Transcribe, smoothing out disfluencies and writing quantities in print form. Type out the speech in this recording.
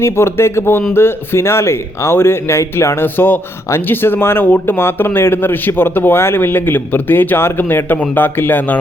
ഇനി പുറത്തേക്ക് പോകുന്നത് ഫിനാലെ ആ ഒരു നൈറ്റിലാണ്. സോ 5% വോട്ട് മാത്രം നേടുന്ന ഋഷി പുറത്ത് പോയാലും ഇല്ലെങ്കിലും പ്രത്യേകിച്ച് ആർക്കും നേട്ടമുണ്ടാക്കില്ല എന്നാണ്.